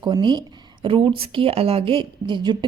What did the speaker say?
కొని రూట్స్కి అలాగే జుట్టు.